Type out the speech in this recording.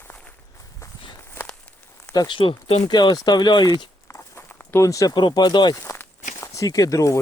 Так що тонке оставляють, тонше пропадать, скільки дров.